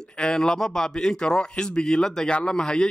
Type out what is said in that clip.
Lama baabi'in karo xisbigii la dagaalamahayay.